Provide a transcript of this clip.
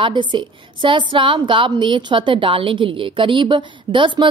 से सहसराम गांव में छत डालने के लिए करीब 10